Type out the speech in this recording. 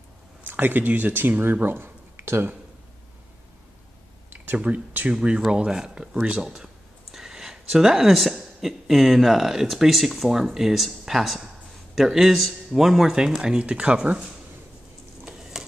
I could use a team reroll to re-roll that result. So that in its basic form is passing. There is one more thing I need to cover.